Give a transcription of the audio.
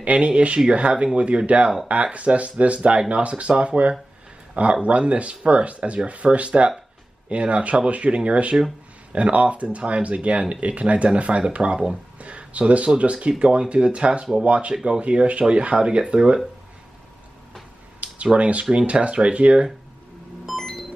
Any issue you're having with your Dell, access this diagnostic software. Run this first as your first step in troubleshooting your issue. And oftentimes, again, it can identify the problem. So this will just keep going through the test. We'll watch it go here, show you how to get through it. It's running a screen test right here.